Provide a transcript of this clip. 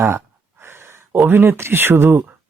অভিনেত্রী শুধু।